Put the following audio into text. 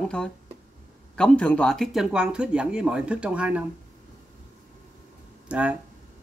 Thôi. Cấm Thượng tọa Thích Chân Quang thuyết giảng với mọi hình thức trong 2 năm. Đấy.